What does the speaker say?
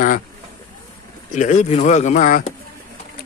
العيب هنا هو يا جماعة.